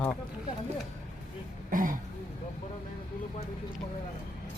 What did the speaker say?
हा.